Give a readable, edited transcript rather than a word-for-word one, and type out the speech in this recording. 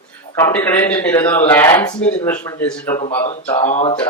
కాబట్టి ఇక్కడ ఏంటి, మీరు ఏదైనా ల్యాండ్స్ మీద ఇన్వెస్ట్మెంట్ చేసేటప్పుడు మాత్రం చాలా.